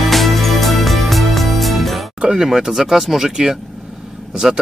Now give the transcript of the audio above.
Закрыли мы этот заказ, мужики, за